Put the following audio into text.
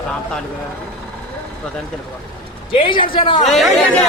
రామ్ తాలూకా గారికి హృదయం తెలుపుకుంటున్నాను. జై జనసేన.